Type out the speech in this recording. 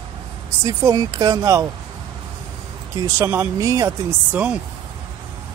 Se for um canal que chamar minha atenção,